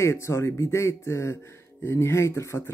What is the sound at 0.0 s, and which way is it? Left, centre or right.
Speech, left.